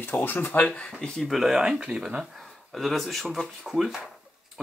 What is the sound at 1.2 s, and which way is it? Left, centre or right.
Speech, centre.